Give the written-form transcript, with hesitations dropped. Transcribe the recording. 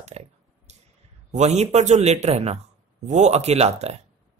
आएगा। वहीं पर जो लेटर है ना वो अकेला आता है।